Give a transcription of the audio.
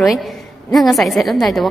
Rui, nang asei set lamdai ta.